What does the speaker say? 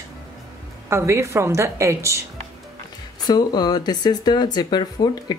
away from the edge. So this is the zipper foot. It